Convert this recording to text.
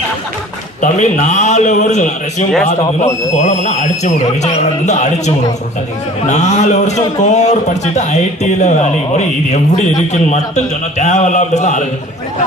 தம்பி 4 வருஷம் ரெசியூம் பார்த்துட்டு குழம்புனா அடிச்சு விடுவோம், விஜய் வந்து அடிச்சு விடுவோம் சொல்லிட்டேன். 4 வருஷம் கோர் படிச்சுட்டு ஐடியில் வேலைக்கு போய் இது எப்படி இருக்குன்னு மட்டும் சொன்னா தேவையில்லாம பேசினா அழுது.